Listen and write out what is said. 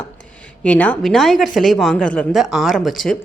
ஏன்னா விநாயகர் சிலை வாங்குறதுலேருந்து ஆரம்பித்து